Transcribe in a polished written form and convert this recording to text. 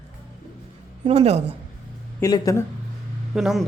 ಇನ್ನೊಂದು ಯಾವುದು ಇಲ್ಲೈತೇನ? ಇದು ನಮ್ಮದು.